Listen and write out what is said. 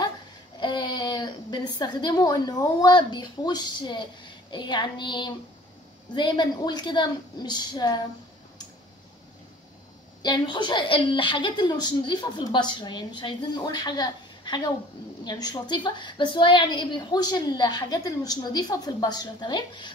بنستخدمه ان هو بيحوش، يعني زي ما نقول كده، مش يعني بيحوش الحاجات اللي مش نظيفة في البشرة، يعني مش عايزين نقول حاجة يعني مش لطيفة، بس هو يعني إيه، بيحوش الحاجات اللي مش نظيفة في البشرة، تمام.